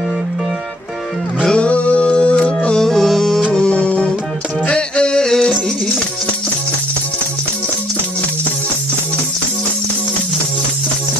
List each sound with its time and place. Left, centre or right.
1.4 s music: left
2.7 s music: centre
3.5 s music: left